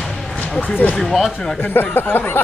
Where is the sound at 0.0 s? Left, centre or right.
Centre.